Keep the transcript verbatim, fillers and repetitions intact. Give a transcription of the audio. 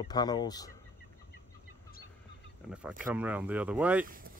Panels. And if I come round the other way,